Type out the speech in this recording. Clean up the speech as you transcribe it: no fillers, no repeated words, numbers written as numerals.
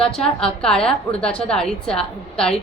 काळ्या उडदाच्या डाळीच्या.